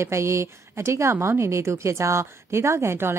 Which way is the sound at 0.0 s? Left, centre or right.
Right.